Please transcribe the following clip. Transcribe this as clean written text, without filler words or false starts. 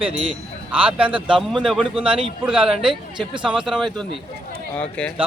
ఆపేంత దమ్ముంది ఎవడుకుందని ఇప్పుడు కాదండి, చెప్పి సంవత్సరం అవుతుంది. ఓకే.